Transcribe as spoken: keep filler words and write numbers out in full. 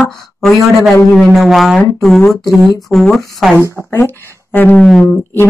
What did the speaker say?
ஒய்யோட வேல்யூ என்ன? One two three four five. அப்போ.